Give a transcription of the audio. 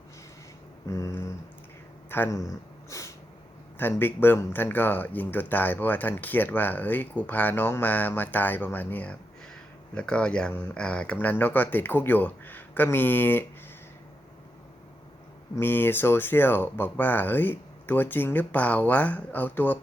ท่านบิ๊กเบิ้มท่านก็ยิงตัวตายเพราะว่าท่านเครียดว่าเอ้ยกูพาน้องมาตายประมาณนี้ครับ แล้วก็อย่างกำนันนกก็ติดคุกอยู่ ก็มีโซเชียลบอกว่าเฮ้ยตัวจริงหรือเปล่าวะเอาตัว